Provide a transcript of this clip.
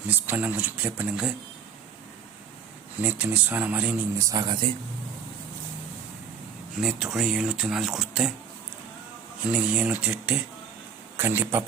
Miss பண்ணாமல் கொஞ்சம் play பண்ணுங்கள். நேற்று மிஸ் ஆன மாதிரி நீங்கள் மிஸ் ஆகாது. நேற்று கூட 704 கொடுத்தேன், இன்றைக்கி 708 கண்டிப்பாக.